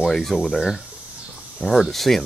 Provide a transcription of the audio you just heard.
Ways over there. They're hard to see in